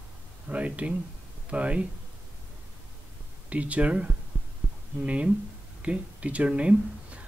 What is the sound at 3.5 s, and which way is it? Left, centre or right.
Speech, right.